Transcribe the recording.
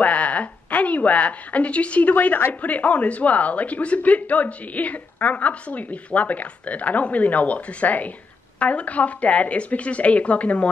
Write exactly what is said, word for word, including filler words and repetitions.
Anywhere. And did you see the way that I put it on as well? Like, it was a bit dodgy. I'm absolutely flabbergasted. I don't really know what to say. I look half dead. It's because it's eight o'clock in the morning.